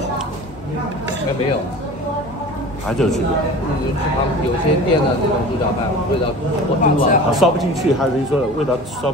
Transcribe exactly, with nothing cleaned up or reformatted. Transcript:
哎，没有，还是有区别。嗯，有些店的那种猪脚饭味道不好，烧不进去，还是说味道烧。